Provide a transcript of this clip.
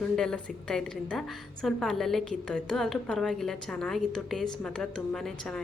ತುಂಡೆಲ್ಲ ಸಿಗ್ತಾ ಇದ್ರಿಂದ ಸ್ವಲ್ಪ ಅಲ್ಲಲ್ಲೇ ಕಿತ್ತೋಯ್ತು. ಆದರೂ ಪರವಾಗಿಲ್ಲ, ಚೆನ್ನಾಗಿತ್ತು. ಟೇಸ್ಟ್ ಮಾತ್ರ ತುಂಬಾ ಚೆನ್ನಾಗಿ.